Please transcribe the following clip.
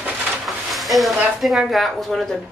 And the last thing I got was one of the